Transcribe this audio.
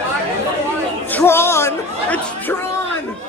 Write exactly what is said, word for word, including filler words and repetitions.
Tron! It's Tron!